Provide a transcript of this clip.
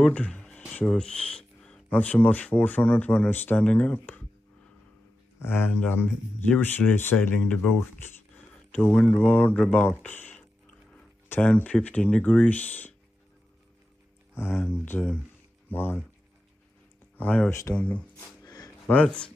Good, so it's not so much force on it when it's standing up. And I'm usually sailing the boat to windward about 10-15 degrees. And well, I just don't know. But